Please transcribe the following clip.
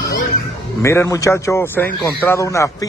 Miren, muchachos, he encontrado una